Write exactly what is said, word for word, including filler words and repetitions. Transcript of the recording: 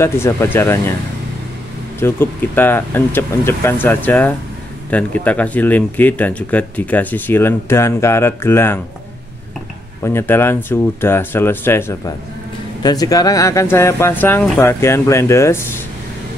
Tadi sahabat caranya, cukup kita encep-encepkan saja dan kita kasih lem G dan juga dikasih sealant dan karet gelang. Penyetelan sudah selesai sobat. Dan sekarang akan saya pasang bagian blendes.